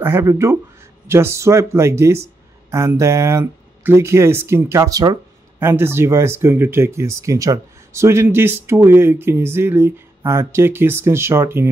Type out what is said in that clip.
I have to do, just swipe like this and then click here screen capture, and this device is going to take a screenshot. So within these two you can easily take a screenshot in.